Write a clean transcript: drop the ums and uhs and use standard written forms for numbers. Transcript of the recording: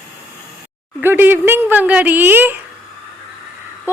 Good evening Bangari.